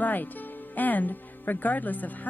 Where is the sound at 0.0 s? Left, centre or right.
Left.